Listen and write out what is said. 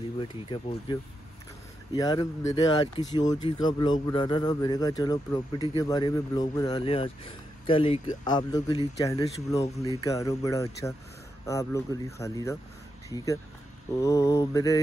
में, ठीक है, पहुँच गया। यार मैंने आज किसी और चीज़ का ब्लॉग बनाना था, मैंने कहा चलो प्रॉपर्टी के बारे में ब्लॉग बना लें आज। कल एक आप लोग के लिए चैलेंज ब्लॉग लेकर आ रहा हूँ, बड़ा अच्छा आप लोग के लिए खाली ना, ठीक है। तो मैंने।